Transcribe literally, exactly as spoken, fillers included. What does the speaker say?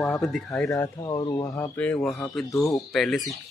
वहाँ पे दिखाई रहा था और वहाँ पे वहाँ पे दो पहले से।